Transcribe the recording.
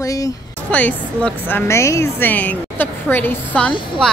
This place looks amazing. The pretty sunflower.